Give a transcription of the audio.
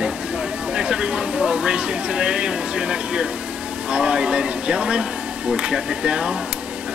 Thanks everyone for racing today, and we'll see you next year. All right, ladies and gentlemen, we're shutting it down.